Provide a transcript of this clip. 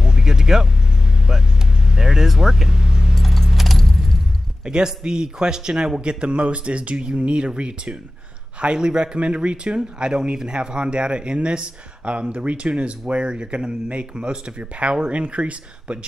We'll be good to go. But there it is working. I guess the question I will get the most is, do you need a retune? Highly recommend a retune. I don't even have Hondata in this. The retune is where you're going to make most of your power increase, but